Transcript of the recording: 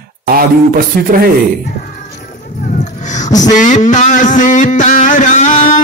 आदि उपस्थित रहे। सीता सीता।